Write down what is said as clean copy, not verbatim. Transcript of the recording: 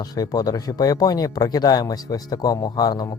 Нашої подорожі по Японії. Прокидаємось в ось такому гарному.